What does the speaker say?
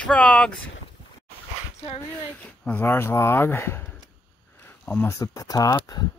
Frogs! So are we like... Lazar's log. Almost at the top.